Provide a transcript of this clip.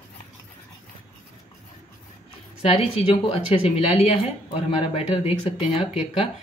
सारी चीज़ों को अच्छे से मिला लिया है और हमारा बैटर देख सकते हैं आप केक का।